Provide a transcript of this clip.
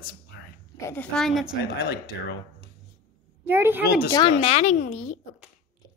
All right. Okay, that's fine. That's I like Daryl. You already have a Don Mattingly. Okay.